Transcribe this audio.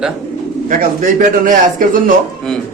কাকা যদি এই প্যাটার্নে আজকের জন্য।